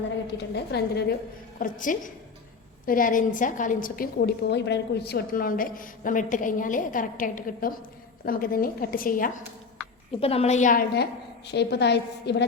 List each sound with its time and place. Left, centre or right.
0.5 s a woman's voice: left
10.2 s a woman's voice: left